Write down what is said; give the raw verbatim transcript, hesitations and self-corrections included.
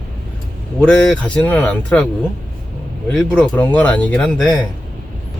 오래 가지는 않더라고. 뭐 일부러 그런 건 아니긴 한데.